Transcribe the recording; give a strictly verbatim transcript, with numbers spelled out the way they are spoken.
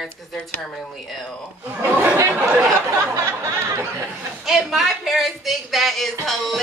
Because they're terminally ill. And my parents think that is hilarious.